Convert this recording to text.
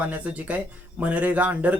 पाण्याचं जे काही मनरेगा अंडर.